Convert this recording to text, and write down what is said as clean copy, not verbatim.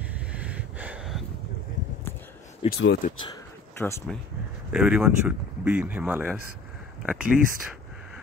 It's worth it, trust me. Everyone should be in Himalayas at least.